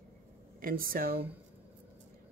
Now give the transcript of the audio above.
And so